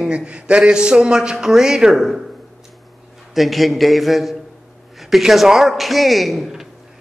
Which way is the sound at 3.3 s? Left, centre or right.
Centre.